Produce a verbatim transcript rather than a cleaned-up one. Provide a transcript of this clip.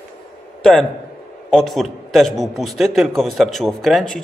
Ten otwór też był pusty, tylko wystarczyło wkręcić.